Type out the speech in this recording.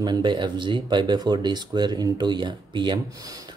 By Fz pi by 4 d square into Pm.